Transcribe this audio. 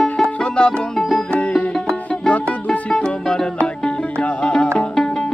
সোনা বন্ধু রে, যত দোষী তোমার লাগিয়া।